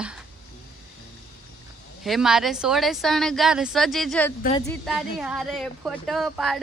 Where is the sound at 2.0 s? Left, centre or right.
Centre.